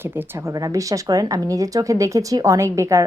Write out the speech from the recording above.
খেতে ইচ্ছা করবে না। বিশ্বাস করেন, আমি নিজের চোখে দেখেছি অনেক বেকার।